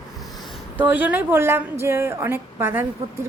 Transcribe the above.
তো ওই জন্যই বললাম যে অনেক বাধা বিপত্তির।